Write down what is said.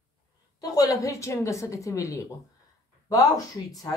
და ყველაფერი ჩემი გასაკეთებელი იყო. ბავშვიც.